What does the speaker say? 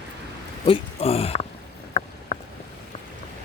Uy. Ah.